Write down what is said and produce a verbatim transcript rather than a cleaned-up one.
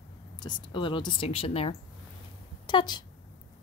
Just a little distinction there. Touch.